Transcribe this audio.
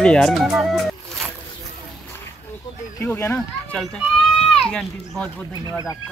यार मैंने। ठीक हो गया ना, चलते हैं। ठीक है आंटी जी, बहुत बहुत धन्यवाद आपका।